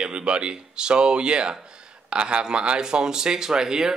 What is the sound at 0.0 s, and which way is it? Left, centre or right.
A man's voice, right.